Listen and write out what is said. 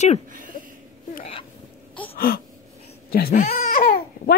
June. Jasper. Why?